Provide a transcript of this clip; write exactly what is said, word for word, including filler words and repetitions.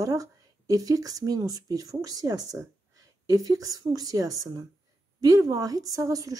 Fx minus bir funksiyası fx funksiyasının bir vahid sağa sürüşməsidir.